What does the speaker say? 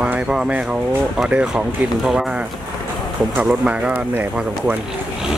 ให้พ่อแม่เขาออเดอร์ของกินเพราะว่า ผมขับรถมาก็เหนื่อยพอสมควร